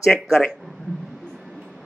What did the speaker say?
Check કરે.